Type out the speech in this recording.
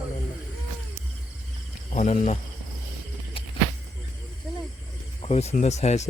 অনন্য, খুবই সুন্দর সাইজ।